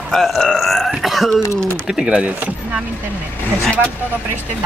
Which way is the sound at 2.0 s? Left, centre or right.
Centre.